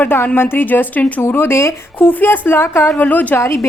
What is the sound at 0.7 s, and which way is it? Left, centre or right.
Speech, left.